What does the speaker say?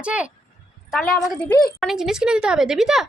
আছে? তাহলে আমাকে দিবি? অনেক জিনিস কিনে দিতে হবে, দিবি তো?